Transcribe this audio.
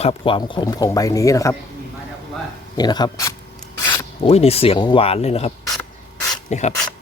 ครับความคมของใบนี้นะครับ นี่นะครับ อุ้ยนี่เสียงหวานเลยนะครับ นี่ครับ